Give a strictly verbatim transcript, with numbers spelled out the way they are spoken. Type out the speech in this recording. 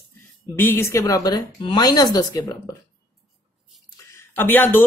B किसके बराबर है, माइनस दस के बराबर। अब यहां दो।